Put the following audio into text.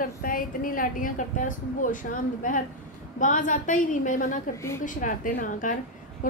करता है, इतनी लाटियाँ करता है, सुबह शाम दोपहर बाज आता ही नहीं। मैं मना करती हूँ कि शरारतें ना कर।